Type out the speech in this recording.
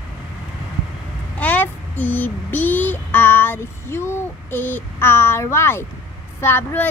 February, February.